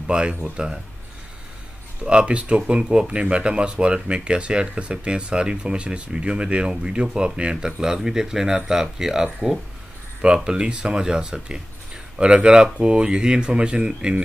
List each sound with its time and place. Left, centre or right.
0.0 s speech: centre
2.0 s speech: right